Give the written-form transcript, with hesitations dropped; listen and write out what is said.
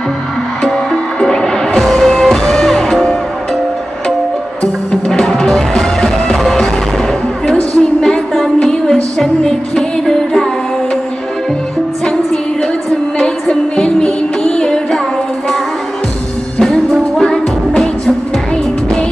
รู้ใช่ไหมตอนนี้ว่าฉันน่ะคิดอะไร ทั้งที่รู้ทำไมเธอเหมือนไม่มีอะไรนะ เรื่องเมื่อวานยังไม่จบนะยังไม่